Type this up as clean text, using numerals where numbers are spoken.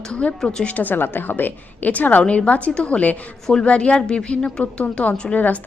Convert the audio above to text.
হয়ে প্রচেষ্টা চালাতে হবে। এছাড়াও নির্বাচিত হলে ফুলবাড়িয়ার বিভিন্ন প্রত্যন্ত অঞ্চলের রাস্তা।